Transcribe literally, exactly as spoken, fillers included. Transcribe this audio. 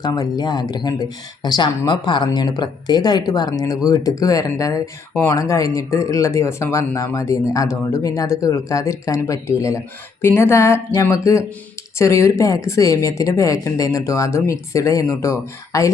വലിയ ആഗ്രഹമുണ്ട്. പക്ഷെ അമ്മ പറഞ്ഞാണ്, പ്രത്യേകമായിട്ട് പറഞ്ഞാണ്, വീട്ടിലേക്ക് വരണ്ട, ഓണം കഴിഞ്ഞിട്ട് ഉള്ള ദിവസം വന്നാൽ മതിയെന്ന്. അതുകൊണ്ട് പിന്നെ അത് കേൾക്കാതിരിക്കാനും പറ്റൂലല്ലോ. പിന്നെ അതാ ഞമ്മക്ക് ചെറിയൊരു പാക്ക് സേമിയത്തിന്റെ പാക്ക് ഉണ്ടായിരുന്നു കേട്ടോ. അത് മിക്സ്ഡ് ആയിരുന്നു കേട്ടോ. അതിൽ.